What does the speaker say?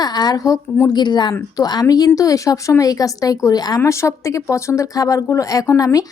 আর হোক মুরগির রান, তো আমি কিন্তু সবসময় এই কাজটাই করি। আমার সব থেকে পছন্দের খাবারগুলো এখন আমি